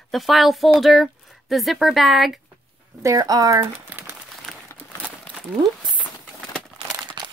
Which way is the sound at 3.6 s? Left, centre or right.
Right.